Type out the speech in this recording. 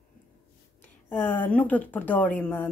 Nuk do të përdorim.